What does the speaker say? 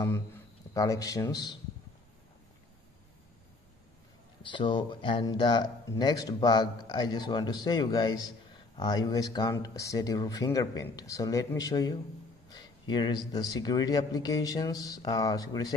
collections. So, and the next bug I just want to say you guys can't set your fingerprint. So let me show you. Here is the security applications, security.